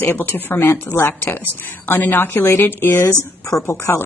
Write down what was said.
Able to ferment the lactose. Uninoculated is purple color.